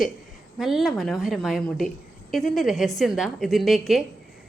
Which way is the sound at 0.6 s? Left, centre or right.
Centre.